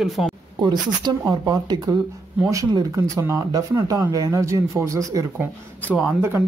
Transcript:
Form. ஒரு system R particle மோஷனில் இருக்குன்னு சொன்னால் டெஃபினட்டாக அங்கே energy and forces இருக்கும். ஸோ அந்த.